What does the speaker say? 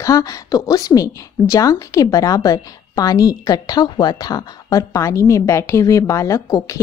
तो उसमें जांघ के बराबर पानी इकट्ठा हुआ था और पानी में बैठे हुए बालक को।